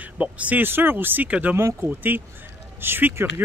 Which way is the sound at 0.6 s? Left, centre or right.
Right.